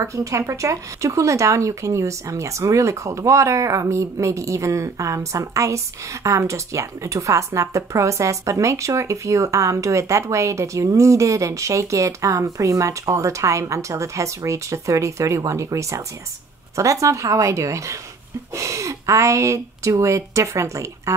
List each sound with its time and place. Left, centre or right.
0.0 s speech: right